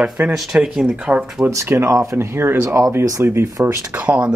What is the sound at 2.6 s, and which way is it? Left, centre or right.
Speech, right.